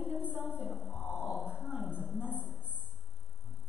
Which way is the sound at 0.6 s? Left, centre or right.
Centre.